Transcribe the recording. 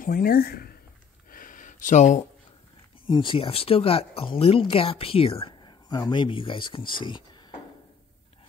Pointer. So you can see I've still got a little gap here. Well, maybe you guys can see.